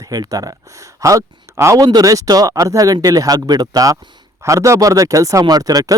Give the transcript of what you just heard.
ಹೇಳ್ತಾರೆ. ಆ ಒಂದು ರೆಸ್ಟ್ ಅರ್ಧ ಗಂಟೆಯಲ್ಲಿ ಆಗಿಬಿಡುತ್ತಾ? ಅರ್ಧ ಬರ್ಧ ಕೆಲಸ ಮಾಡ್ತೀರಾ.